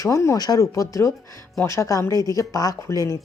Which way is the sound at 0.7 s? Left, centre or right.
Left.